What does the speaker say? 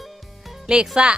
เลขซะ